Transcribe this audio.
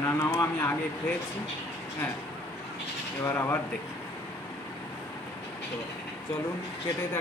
বানানাও আমি আগে খেয়েছি, হ্যাঁ, এবার আবার দেখি। তো চলুন কেটে।